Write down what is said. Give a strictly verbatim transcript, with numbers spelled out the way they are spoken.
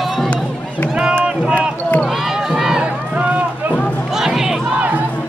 Down.